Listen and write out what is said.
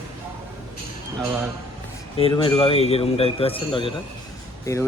আবার এই রুমে ঢুকাবে, এই যে রুমটা দেখতে পাচ্ছেন দরজাটা, এই রুমে।